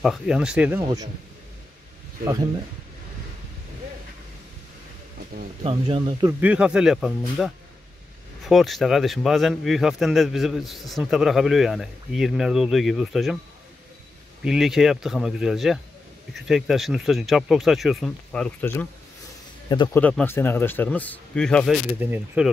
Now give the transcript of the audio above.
Bak yanlış değil değil mi koçum? Bakayım bir. Tamam canlı. Dur büyük harflerle yapalım bunu da. Ford işte kardeşim. Bazen büyük harften de bizi sınıfta bırakabiliyor yani. 20'lerde olduğu gibi ustacım. 1'li 2 yaptık ama güzelce. 3'ü tekrar şimdi ustacım. Caplox açıyorsun Faruk ustacım. Ya da kod atmak isteyen arkadaşlarımız. Büyük harfleri bir de deneyelim. Söyle.